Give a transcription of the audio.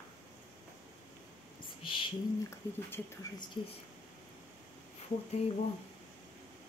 Священник, видите, тоже здесь фото его.